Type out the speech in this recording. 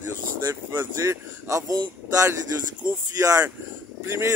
Deus. Você deve fazer a vontade de Deus e confiar.